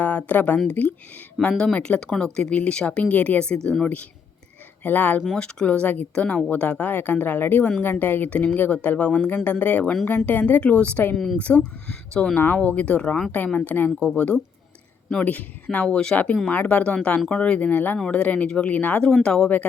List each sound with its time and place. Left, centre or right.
0.0 s speech: left
4.8 s speech: left
5.4 s speech: centre
19.1 s speech: centre